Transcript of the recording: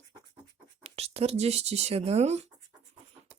47.